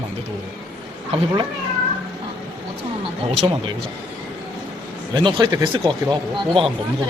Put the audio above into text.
안 돼도 한번 해볼래? 아, 5천 원만 더. 5천 원만 더 해보자. 랜덤 터질 때 됐을 것 같기도 하고 뽑아간 거 없는 거.